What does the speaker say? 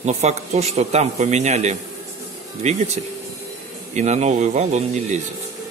Но факт то, что там поменяли двигатель, и на новый вал он не лезет.